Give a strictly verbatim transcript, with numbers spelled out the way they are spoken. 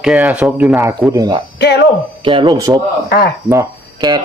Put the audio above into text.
แกศพอยู่หน้ากุฏนี่ล่ะ แก้ลง แกลงศพ อ่า เนาะแก